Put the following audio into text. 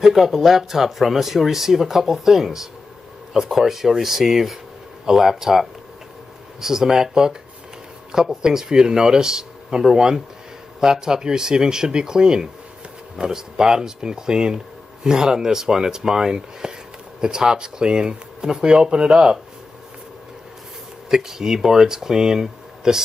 Pick up a laptop from us, you'll receive a couple things. Of course, you'll receive a laptop. This is the MacBook. A couple things for you to notice. Number one, laptop you're receiving should be clean. Notice the bottom's been cleaned. Not on this one, it's mine. The top's clean. And if we open it up, the keyboard's clean. The